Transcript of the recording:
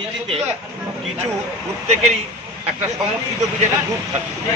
রাজনীতিতে কিছু প্রত্যেকেরই একটা সমর্থিত কিছু একটা গ্রুপ থাকে।